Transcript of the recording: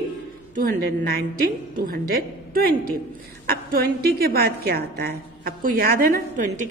219, 220। अब 20 के बाद क्या आता है आपको याद है ना? 20।